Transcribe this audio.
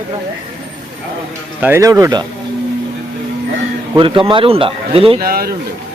തൈലോട്ട് കേട്ടോ. കുരുക്കന്മാരും ഉണ്ടാ ഇതില്? എല്ലാവരും ഉണ്ട്.